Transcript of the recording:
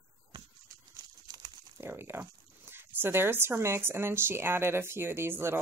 There we go. So there's her mix, and then she added a few of these little